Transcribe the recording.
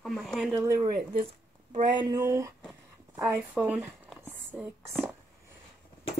I'm gonna hand deliver it this brand new iPhone 6.